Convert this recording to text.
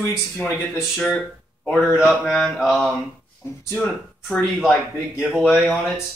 Weeks if you want to get this shirt, order it up, man. I'm doing a pretty big giveaway on it.